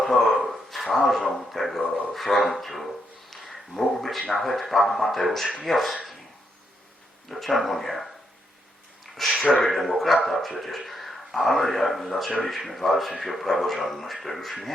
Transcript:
To twarzą tego frontu mógł być nawet pan Mateusz Kijowski. No czemu nie? Szczery demokrata przecież, ale jak zaczęliśmy walczyć o praworządność, to już nie.